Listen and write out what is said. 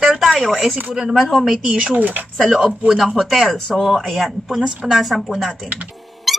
Hotel tayo, eh siguro naman ho may tissue sa loob po ng hotel. So, ayan, punas-punasan po natin.